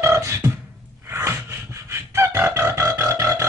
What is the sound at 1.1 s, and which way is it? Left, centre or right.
Music, right.